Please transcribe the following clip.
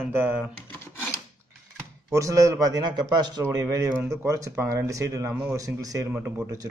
இந்த ஒரு சில இதில் பார்த்தீங்கன்னா கெப்பாசிட்டருடைய வேல்யூ வந்து குறைச்சிருப்பாங்க, ரெண்டு சைடு இல்லாமல் ஒரு சிங்கிள் சைடு மட்டும் போட்டு வச்சுருப்பாங்க.